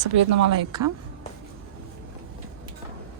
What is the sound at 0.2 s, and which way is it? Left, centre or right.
Speech, right.